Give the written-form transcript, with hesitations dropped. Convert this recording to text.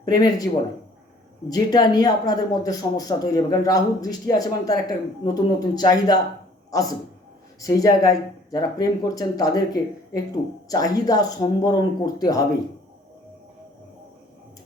প্রেমের জীবনে, যেটা নিয়ে আপনাদের মধ্যে সমস্যা তৈরি হবে। কারণ রাহুর দৃষ্টি আছে মানে তার একটা নতুন নতুন চাহিদা আসবে। সেই জায়গায় যারা প্রেম করছেন তাদেরকে একটু চাহিদা সম্বরণ করতে হবে।